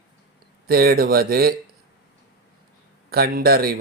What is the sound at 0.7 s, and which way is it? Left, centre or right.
Speech, right.